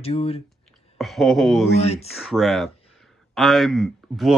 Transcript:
Dude. Holy crap. I'm blown.